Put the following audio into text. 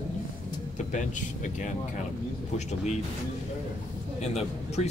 The bench, again, kind of pushed a lead. In the